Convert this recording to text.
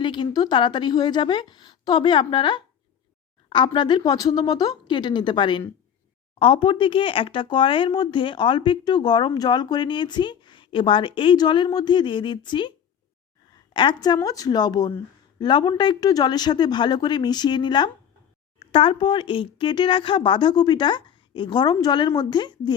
কিন্তু তাড়াতাড়ি হয়ে যাবে, তবে আপনারা আপনাদের পছন্দ মতো কেটে নিতে পারেন। অপরদিকে একটা কড়াইয়ের মধ্যে অল্প একটু গরম জল করে নিয়েছি। এবার এই জলের মধ্যে দিয়ে দিচ্ছি 1 চামচ লবণ। লবণটা একটু জলের সাথে ভালো করে মিশিয়ে নিলাম। তারপর এই কেটে রাখা বাঁধাকপিটা এই গরম জলের মধ্যে দিয়ে